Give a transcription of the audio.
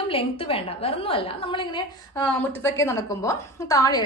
Length വേണ്ട, വേറൊന്നുമല്ല, നമ്മളിങ്ങനെ മുറ്റത്തൊക്കെ നടക്കുമ്പോൾ താഴെ.